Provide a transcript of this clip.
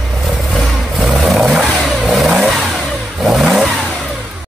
(no speech)